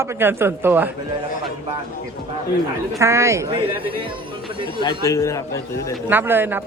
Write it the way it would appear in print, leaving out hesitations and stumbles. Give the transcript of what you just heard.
เป็นเงินส่วนตัว ไปเลยแล้วก็ไปที่บ้านเก็บที่บ้าน ใช่ ได้ตื้อนะครับได้ตื้อได้ นับเลยนับ